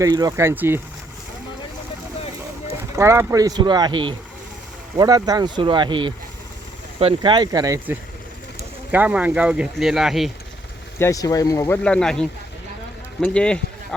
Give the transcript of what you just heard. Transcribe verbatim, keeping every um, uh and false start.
लोकांची पळापळी सुरू आहे, ओढाताण सुरू आहे. पण काय करायचं, काम अंगावर घेतलेलं आहे, त्याशिवाय मोबदला नाही. म्हणजे.